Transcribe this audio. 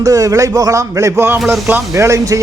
விலை போகலாம், விலை போகாமல் இருக்கலாம், வேலையும் செய்ய.